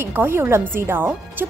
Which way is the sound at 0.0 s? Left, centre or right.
Right.